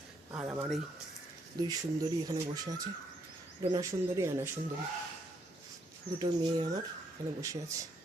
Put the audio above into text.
আর আমার এই দুই সুন্দরী এখানে বসে আছে, ডোনা সুন্দরী, অ্যানা সুন্দরী, দুটো মেয়ে আমার এখানে বসে আছে।